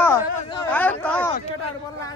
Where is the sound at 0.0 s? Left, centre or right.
Centre.